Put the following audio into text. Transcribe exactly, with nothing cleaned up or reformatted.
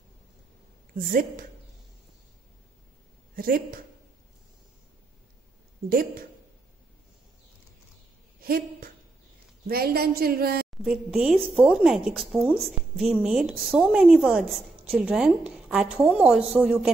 Zip, rip, dip, hip. Well done, children. With these four magic spoons, we made so many words. Children, at home also you can